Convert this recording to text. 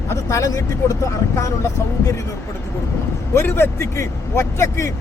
അത് തല നീട്ടിക്കൊടുത്ത് അറക്കാനുള്ള സൗകര്യം ഏർപ്പെടുത്തി കൊടുക്കണം. ഒരു വ്യക്തിക്ക് ഒറ്റക്ക്